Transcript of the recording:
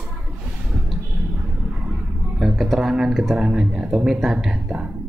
Keterangan-keterangannya atau metadata.